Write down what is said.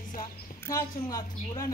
Ntacyo mwatuburana.